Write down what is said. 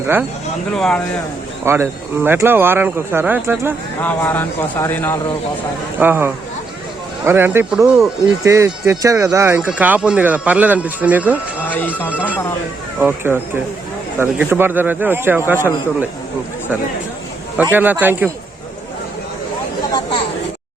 రా? మందులు వాడే. వాడేది ఎట్లా, వారానికి ఒకసారా, ఎట్లా ఎట్లా? వారానికి ఒకసారి, 4 రోజులకు ఒకసారి. ఆహా. మరి అంటే ఇప్పుడు ఇది తెచ్చారు కదా, ఇంకా కాపు ఉంది కదా, పర్లేదు అనిపిస్తుంది మీకు? ఈ సంవత్సరం పర్వాలేదు. ఓకే ఓకే, సరే. గిట్టుబాటు ధర అయితే వచ్చే అవకాశాలు అయితే ఉన్నాయి. సరే, ఓకే అన్న, thank you.